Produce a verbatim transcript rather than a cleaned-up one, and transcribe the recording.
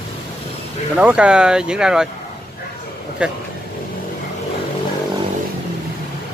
Trận đấu uh, diễn ra rồi. Ok.